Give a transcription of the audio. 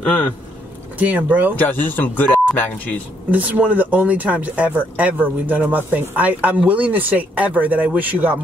Damn, bro. Josh, this is some good ass mac and cheese. This is one of the only times ever, ever we've done a mukbang. I'm willing to say ever that I wish you got